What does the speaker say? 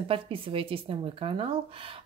Подписывайтесь на мой канал.